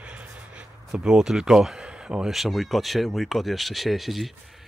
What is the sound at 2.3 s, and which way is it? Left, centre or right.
Speech, centre.